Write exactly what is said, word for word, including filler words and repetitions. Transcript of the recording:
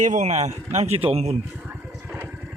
วงน่ะน้ำขี้ตมพุ่น